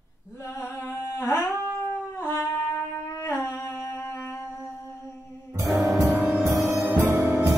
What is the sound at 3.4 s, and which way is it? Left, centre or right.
Humming, left.